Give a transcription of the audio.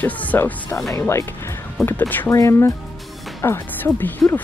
Just so stunning. Like, look at the trim. Oh, it's so beautiful.